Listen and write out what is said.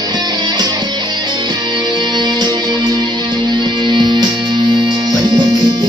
(no speech)